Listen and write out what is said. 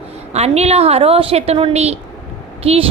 అన్యుల హరోషెతు నుండి.